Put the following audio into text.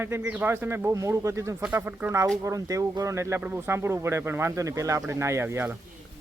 તેમ કે ભાવેશ, તમે બહુ મોડું કરી દીધું, ફટાફટ કરો ને, આવું કરો ને તેવું કરો ને, એટલે આપણે બહુ સાંભળવું પડે. પણ વાંધો નહીં, પહેલાં આપણે નાહી આવીએ. હાલો.